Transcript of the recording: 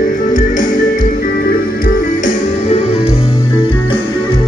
(no speech)